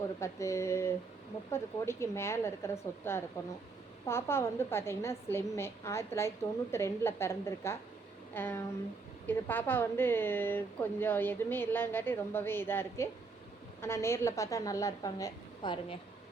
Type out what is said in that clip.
ஒரு 10-30 கோடிக்கு மேலே இருக்கிற சொத்தாக இருக்கணும். பாப்பா வந்து பார்த்திங்கன்னா ஸ்லிம்மு, 1992 பிறந்திருக்கா. இது பாப்பா வந்து கொஞ்சம் எதுவுமே இல்லைங்காட்டி ரொம்பவே இதாக இருக்குது. ஆனால் நேரில் பார்த்தா நல்லா இருப்பாங்க பாருங்கள்.